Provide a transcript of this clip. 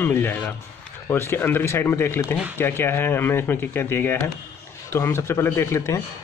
मिल जाएगा। और इसके अंदर की साइड में देख लेते हैं क्या क्या है, हमें इसमें क्या क्या दिया गया है। तो हम सबसे पहले देख लेते हैं।